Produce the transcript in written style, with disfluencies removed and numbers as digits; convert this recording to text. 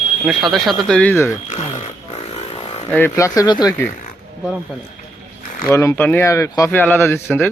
মানে সাথে সাথে তৈরি হয়ে যাবে। এই ফ্লাক্সের ভেতরে কি গরম পানি? গরম পানি আর কফি আলাদা দিচ্ছেন, তাই?